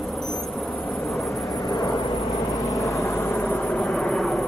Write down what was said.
(no speech)